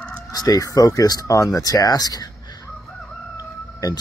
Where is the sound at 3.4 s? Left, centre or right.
Left.